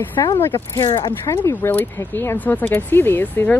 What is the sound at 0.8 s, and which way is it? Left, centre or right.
Speech, left.